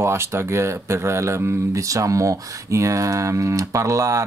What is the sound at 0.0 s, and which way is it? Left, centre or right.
Speech, right.